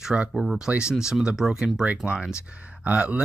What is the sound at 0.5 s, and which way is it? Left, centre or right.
Speech, centre.